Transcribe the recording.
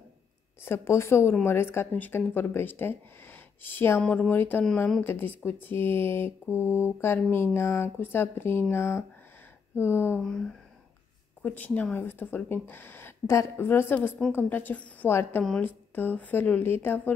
Să pot să o urmăresc atunci când vorbește și am urmărit-o în mai multe discuții cu Carmina, cu Sabrina, cu cine am mai văzut-o vorbind. Dar vreau să vă spun că îmi place foarte mult felul ei de a vorbi.